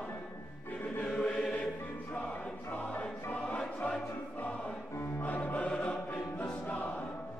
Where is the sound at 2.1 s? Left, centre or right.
Left.